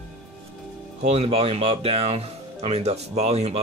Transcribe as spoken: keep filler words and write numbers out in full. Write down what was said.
Holding the volume up, down, I mean the volume up.